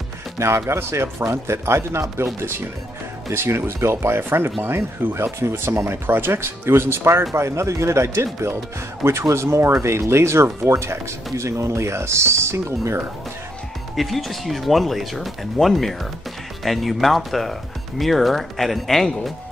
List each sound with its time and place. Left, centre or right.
0.4 s speech: right
3.3 s speech: right
5.1 s speech: right
5.7 s speech: right
7.3 s speech: right
11.3 s speech: right
13.9 s speech: centre